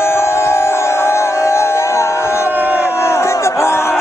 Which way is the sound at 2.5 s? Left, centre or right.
Right.